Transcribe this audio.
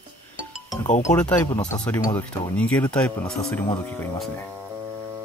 なんか怒るタイプのサソリモドキと逃げるタイプのサソリモドキがいますね。